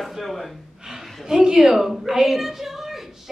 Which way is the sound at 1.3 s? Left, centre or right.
Centre.